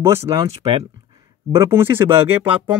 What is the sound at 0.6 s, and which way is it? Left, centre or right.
Speech, right.